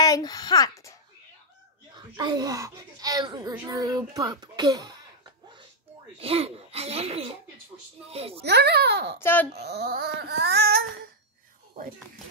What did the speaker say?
Hot. I am gonna pumpkin. No. So. What?